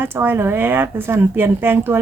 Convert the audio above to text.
จอยเหรอแอด ว่าซั่น เปลี่ยนแปลงตัว